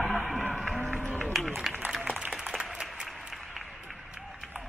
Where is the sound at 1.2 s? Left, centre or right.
Centre.